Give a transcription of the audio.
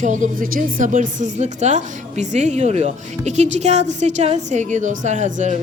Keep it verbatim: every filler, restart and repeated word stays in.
Olduğumuz için sabırsızlık da bizi yoruyor. İkinci kağıdı seçen sevgili dostlar hazır.